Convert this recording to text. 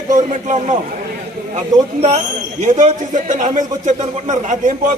Government లో ఉన్నాం. అర్థమవుతుందా? ఏదో చేసేస్తే నా మీదకి వచ్చేద్ది అనుకుంటున్నారు. నాకేం పోదు.